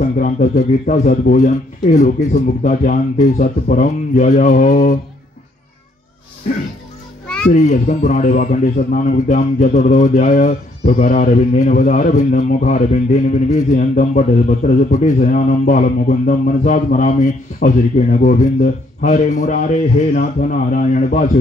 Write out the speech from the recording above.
संक्रांत च गीता सद्भोजन ए लोके समुक्ता चान्ते सत्परम जय। श्री स्कंद पुराणे वाखंडे सतनाम चतुर्थोऽध्याय। तुकरारविन्देन वदारविन्दं मुखारविन्देन विनिवेशयन्तं पटपत्रपुटे शयानं बालमुकुन्दं मनसा स्मरामि। अश्रीकेण गोविन्द हरे मुरारे हे नाथ नारायण।